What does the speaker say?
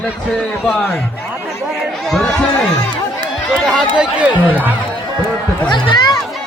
ফেলেছে এবার, ধরেছে, ধরতে পারে।